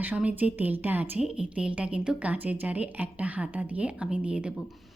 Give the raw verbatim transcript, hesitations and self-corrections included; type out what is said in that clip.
সমেত যে তেলটা আছে, এই তেলটা কিন্তু কাঁচের জারে একটা হাতা দিয়ে আমি দিয়ে দেবো।